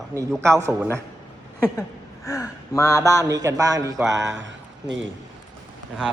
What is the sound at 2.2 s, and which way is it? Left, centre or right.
Speech, centre.